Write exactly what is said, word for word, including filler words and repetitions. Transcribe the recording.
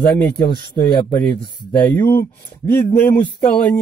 Заметил, что я привстаю, видно, ему стало не